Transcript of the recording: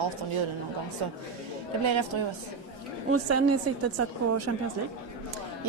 18 juli någon gång. Så det blir efter OS. Och sen är siktet satt på Champions League?